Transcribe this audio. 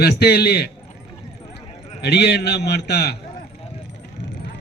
ರಸ್ತೆಯಲ್ಲಿ ಅಡಿಗೆಯನ್ನ ಮಾಡ್ತಾ.